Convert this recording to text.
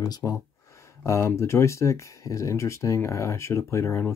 As well. The joystick is interesting. I should have played around with